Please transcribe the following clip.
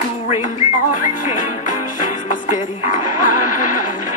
Ring on a chain. She's my steady, I'm her man.